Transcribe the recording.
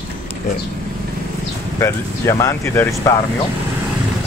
E per gli amanti del risparmio.